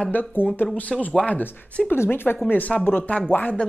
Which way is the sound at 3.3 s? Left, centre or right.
Left.